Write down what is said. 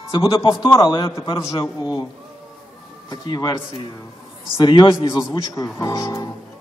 Це буде повтор, але тепер вже у такій версії, серйозній, з озвучкою хорошою.